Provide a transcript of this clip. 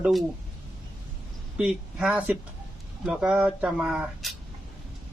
ดู ปีก50แล้วก็จะมา